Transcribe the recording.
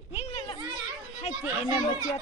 Haichi na matia.